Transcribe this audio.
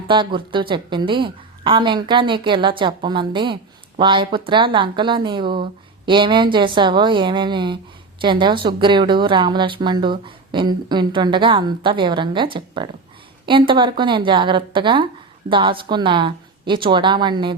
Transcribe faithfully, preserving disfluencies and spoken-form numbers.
అంతా గుర్తు చెప్పింది. ఆమె ఇంకా నీకు ఇలా చెప్పమంది, వాయుపుత్ర, లంకలో నీవు ఏమేం చేశావో, ఏమేమి చెందావో సుగ్రీవుడు రామలక్ష్మణుడు విన్ వింటుండగా అంతా వివరంగా చెప్పాడు. ఇంతవరకు నేను జాగ్రత్తగా దాచుకున్న ఈ చూడామణిని.